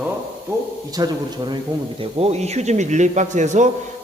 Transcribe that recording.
또 2차적으로 전원이 공급이 되고 이 휴즈 및 릴레이 박스에서.